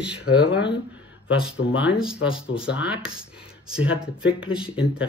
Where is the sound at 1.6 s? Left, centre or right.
Left.